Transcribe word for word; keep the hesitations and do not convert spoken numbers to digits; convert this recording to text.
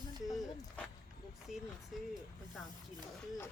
ซื้อ ลูกสิ้นซื้อภาษาอังกฤษซื้อ.